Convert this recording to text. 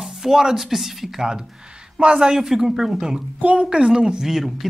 Fora do especificado. Mas aí eu fico me perguntando, como que eles não viram que